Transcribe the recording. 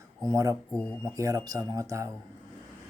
Humarap o makiharap sa mga tao.